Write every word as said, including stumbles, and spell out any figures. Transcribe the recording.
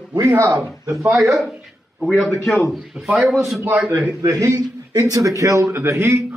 We have the fire and we have the kiln. The fire will supply the, the heat into the kiln, and the heat